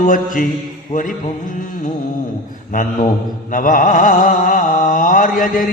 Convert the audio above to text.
వచ్చి కొనిపొమ్ము నన్ను నవార్య.